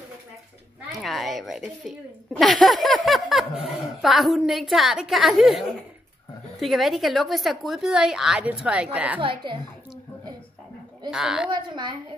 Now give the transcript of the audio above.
Nej, hvor er det fint. Bare hunden ikke tager det, Carly. Det kan være, de kan lukke, hvis der er godbidder i. Ej, det tror jeg ikke, der er. Nej, det tror jeg ikke, det er. Hvis det nu var til mig,